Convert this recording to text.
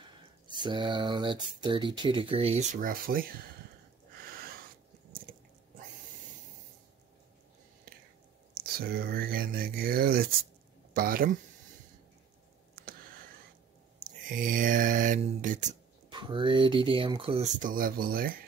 So that's 32 degrees roughly. So we're gonna go, that's bottom. And it's pretty damn close to level there.